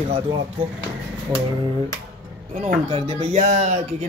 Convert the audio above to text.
दिखा दूँ आपको। और दोनों ऑन कर दे भैया, क्योंकि।